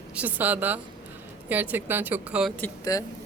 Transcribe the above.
Şu sağda gerçekten çok kaotikti.